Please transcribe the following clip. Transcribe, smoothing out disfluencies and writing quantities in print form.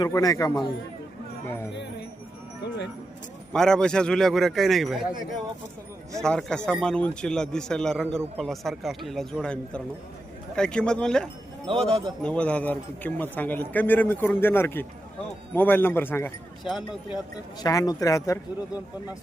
कोण आहे का मग? बरं. मारा बशा झुल्या गुऱ्या काही नाही भाई. सारखा समान उंचीला, दिसायला, रंगरूपाला सारखा असलेला जोड आहे मित्रांनो. काय किंमत म्हणल्या? 90,000. 90,000 रुपये किंमत सांगायला. कमी रमी करून देणार की? हो. मोबाईल नंबर सांगा. 9673. 9673. 0250.